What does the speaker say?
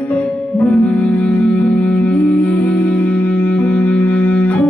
你。